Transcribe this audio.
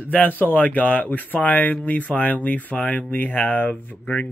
That's all I got. We finally, finally, finally have Green.